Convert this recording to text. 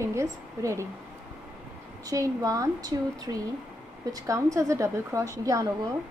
Ring is ready. Chain 1, 2, 3, which counts as a double crochet, yarn over.